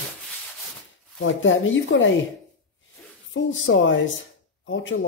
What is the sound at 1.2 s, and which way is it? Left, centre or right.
Speech, left.